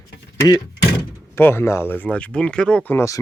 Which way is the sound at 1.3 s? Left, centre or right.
Left.